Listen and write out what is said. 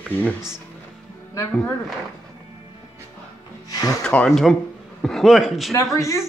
Penis. Never heard of it. A condom? Like, Never used.